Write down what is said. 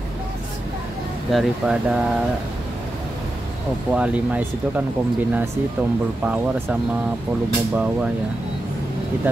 Daripada Oppo A5s itu kan kombinasi tombol power sama volume bawah ya. Kita